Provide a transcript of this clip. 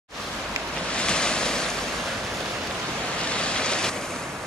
(no speech)